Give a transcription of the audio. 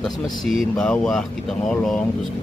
Atas mesin, bawah kita ngolong, terus.